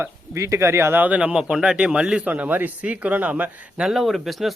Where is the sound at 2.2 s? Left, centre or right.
Right.